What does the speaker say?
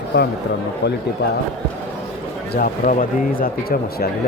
पहा मित्रांनो, क्वालिटी पहा. जाफराबादी जातीच्या म्हशी आलेल्या.